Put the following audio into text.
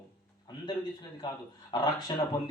అందరూ తీసుకునేది కాదు, రక్షణ పొంది.